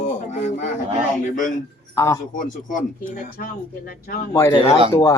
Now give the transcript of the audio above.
มา มาให้พี่น้องได้เบิ่ง เอา สุคนสุคน ทีละช่อง ทีละช่อง บ่ได้หลายตัว